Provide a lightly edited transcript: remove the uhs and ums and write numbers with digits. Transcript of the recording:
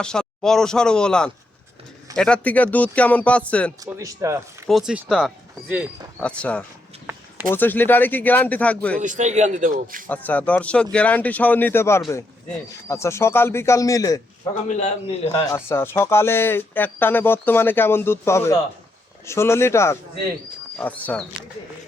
বড় সড়ো ওলান। এটার থেকে দুধ কেমন পাচ্ছেন? 25টা। 25টা? জি। আচ্ছা, 25 লিটারে কি গ্যারান্টি থাকবে? 25টাই গ্যারান্টি দেবো। আচ্ছা, দর্শক গ্যারান্টি সহ নিতে পারবে। জি। আচ্ছা, সকাল বিকাল মিলে? সকাল মিলে নিলে, হ্যাঁ। আচ্ছা, সকালে এক টানে বর্তমানে কেমন দুধ পাবে? 16 লিটার? জি। আচ্ছা।